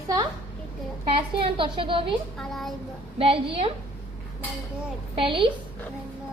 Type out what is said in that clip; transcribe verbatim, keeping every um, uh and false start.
Bosnia and Herzegovina, Belgium, Belize.